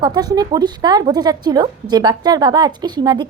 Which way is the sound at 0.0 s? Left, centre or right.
Centre.